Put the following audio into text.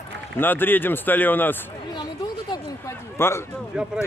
На третьем столе у нас... Блин, а мы долго так будем ходить?